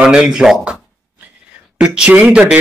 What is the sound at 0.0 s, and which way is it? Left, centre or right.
Speech, centre.